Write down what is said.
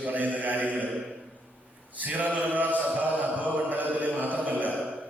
പറയുന്ന കാര്യങ്ങൾ സീറോ മലബാർ സഭ നഭോമണ്ഡലത്തിലെ മാത്രമല്ല,